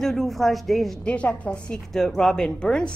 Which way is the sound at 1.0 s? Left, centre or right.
Centre.